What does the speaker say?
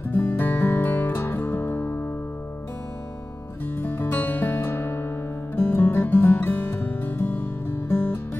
(no speech)